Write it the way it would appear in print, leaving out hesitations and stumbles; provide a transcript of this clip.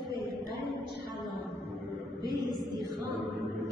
Qenc helan, bê îzdîxan.